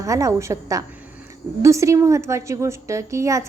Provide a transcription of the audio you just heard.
लावू शकता. दुसरी महत्त्वाची गोष्ट की याचा